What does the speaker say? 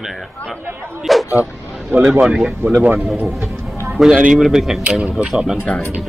ไหนอะ ครับวอลเลย์บอลวอลเลย์บอลครับผม ไม่ใช่อันนี้ไม่ได้ไปแข่งไปเหมือนทดสอบร่างกาย